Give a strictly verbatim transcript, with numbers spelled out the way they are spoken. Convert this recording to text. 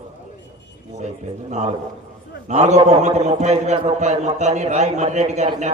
మూడు అయిపోయింది. నాలుగు. నాలుగో బహుమతి ముప్పై ఐదు వేల రూపాయల మొత్తాన్ని రాయి మర్రెడ్డి గారి జ్ఞాప.